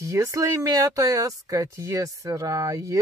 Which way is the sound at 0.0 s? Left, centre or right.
Right.